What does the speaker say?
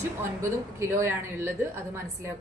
9 കിലോയാണ് ഉള്ളത്, അത് മനസ്സിലാക്കുക.